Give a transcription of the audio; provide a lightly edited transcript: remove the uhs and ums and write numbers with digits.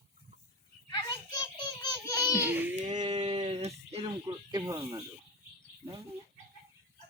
Yes, এরকম করে এভাবে মারো।